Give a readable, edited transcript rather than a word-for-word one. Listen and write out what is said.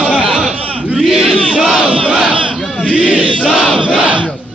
Відставка! Відставка!